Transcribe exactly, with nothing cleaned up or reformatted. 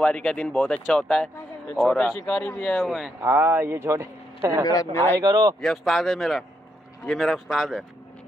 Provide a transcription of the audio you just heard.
का दिन बहुत अच्छा होता है। और शिकारी भी आए हुए हैं। हाँ ये छोटे मेरा, मेरा करो, ये उस्ताद है मेरा, ये मेरा उस्ताद है।